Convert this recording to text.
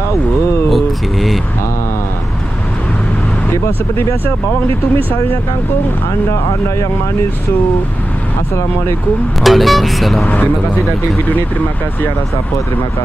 Jawa. Okey. Ah. Okay bos, seperti biasa, bawang ditumis, sayurnya kangkung. Anda-anda yang manis, so assalamualaikum. Waalaikumsalam. Terima kasih dah klik video ni, terima kasih yang dah support, terima kasih.